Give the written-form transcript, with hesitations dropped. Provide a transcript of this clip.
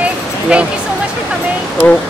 Thank you so much for coming. Oh.